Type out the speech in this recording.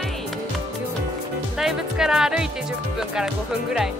大仏から歩いて10分から5分ぐらい。